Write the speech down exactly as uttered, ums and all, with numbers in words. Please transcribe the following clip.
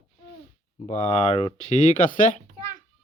বাৰু, ঠিক আছে।